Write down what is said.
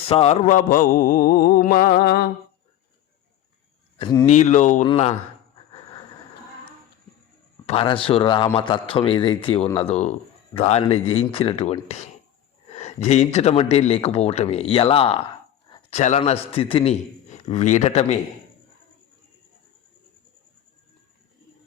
సార్వభౌమా. నీలో ఉన్న పరశురామతత్వం ఏదైతే ఉన్నదో దానిని జయించినటువంటి, జయించటం అంటే లేకపోవటమే. ఎలా? చలన స్థితిని వీడటమే.